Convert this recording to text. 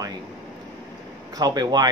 เข้าไปไหว้